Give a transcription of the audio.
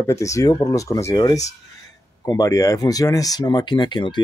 Apetecido por los conocedores, con variedad de funciones, una máquina que no tiene.